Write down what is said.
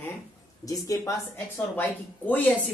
हैं जिसके पास x और y की कोई ऐसी